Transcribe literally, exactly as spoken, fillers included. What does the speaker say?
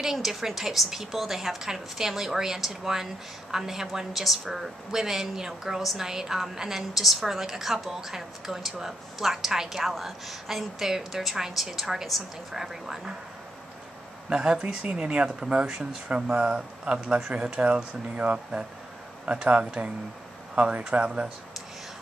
Different types of people. They have kind of a family-oriented one. Um, they have one just for women, you know, girls' night, um, and then just for like a couple, kind of going to a black tie gala. I think they're, they're trying to target something for everyone. Now, have we seen any other promotions from uh, other luxury hotels in New York that are targeting holiday travelers?